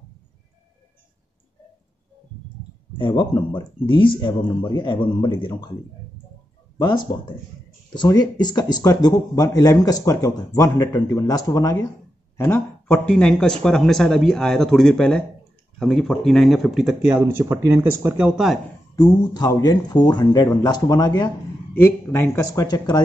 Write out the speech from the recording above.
Above number, these above number या above number लिख दे रहा हूँ खाली, बस बहुत है। तो समझिए इसका स्क्वायर देखो, 11 का स्क्वायर क्या होता है 121, लास्ट में बना गया है ना। 49 का स्क्वायर हमने शायद अभी आया था थोड़ी देर पहले, हमने कि 49 या 50 तक के याद होनी चाहिए। 49 का स्क्वायर क्या होता है 2401, लास्ट में बना गया। एक 9 का स्क्वायर चेक करा।